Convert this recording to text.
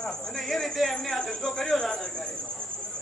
અને એ રીતે એમને આ ધંધો કર્યો છે આ સરકારે.